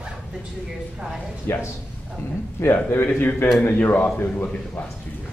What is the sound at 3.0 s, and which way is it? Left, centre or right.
A man's voice, left.